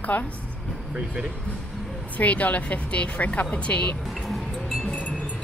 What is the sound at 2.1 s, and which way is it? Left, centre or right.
A woman's voice, left.